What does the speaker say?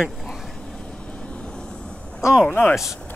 Oh, nice.